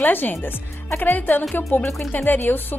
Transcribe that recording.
Legendas, acreditando que o público entenderia o